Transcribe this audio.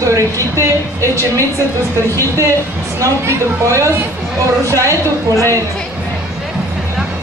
До реките, ечемица до стрехите, снопи до пояс, урожай до колена.